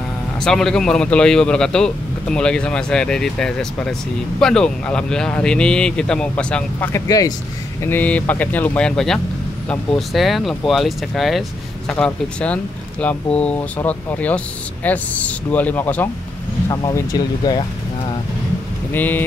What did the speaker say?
Assalamualaikum warahmatullahi wabarakatuh. Ketemu lagi sama saya Dedi TSS Paresi Bandung. Alhamdulillah hari ini kita mau pasang paket guys. Ini paketnya lumayan banyak. Lampu sen, lampu alis CKS, saklar Vixion, lampu sorot Orios S250 sama windshield juga ya. Nah, ini